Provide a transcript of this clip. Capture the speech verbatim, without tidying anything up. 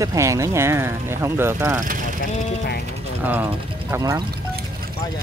Xếp hàng nữa nha, để không được á. Ờ, đông lắm.